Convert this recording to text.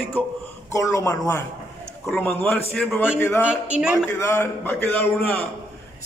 Con lo manual. Con lo manual siempre va a quedar una.